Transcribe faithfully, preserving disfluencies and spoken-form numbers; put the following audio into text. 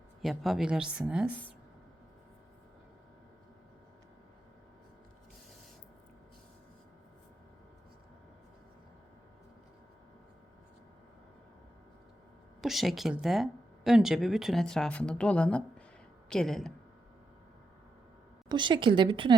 yapabilirsiniz. Bu şekilde önce bir bütün etrafını dolanıp gelelim. Bu şekilde bütün